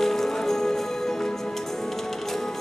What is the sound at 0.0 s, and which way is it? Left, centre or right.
Music, centre.